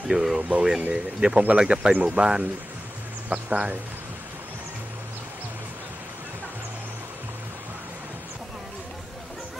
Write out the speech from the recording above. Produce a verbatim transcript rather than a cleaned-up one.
อยู่บริเวณนี้ เดี๋ยวผมกำลังจะไปหมู่บ้าน ปักใต้